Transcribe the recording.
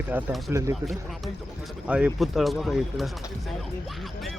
आता आपल्याला इकडं आहे पुतळा बघा इकडं.